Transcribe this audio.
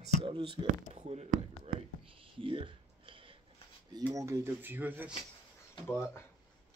So I'm just gonna put it like right here. You won't get a good view of this, but.